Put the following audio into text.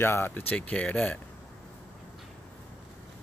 Job to take care of that.